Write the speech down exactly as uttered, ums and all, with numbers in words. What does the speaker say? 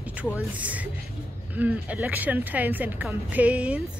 It was um, election times and campaigns.